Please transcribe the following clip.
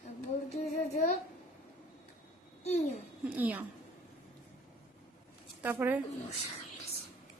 বর্গীয় যোগ ইয়। ইয়। তারপরে?